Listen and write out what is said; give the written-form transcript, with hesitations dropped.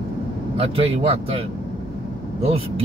I tell you what, those